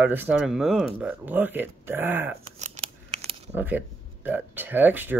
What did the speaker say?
The sun and moon, but look at that. Look at that texture.